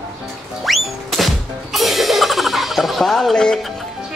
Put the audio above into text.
Terbalik.